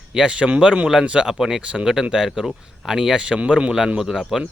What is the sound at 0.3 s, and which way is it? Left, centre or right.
Speech, right.